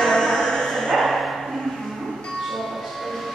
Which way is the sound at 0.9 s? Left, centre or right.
Centre.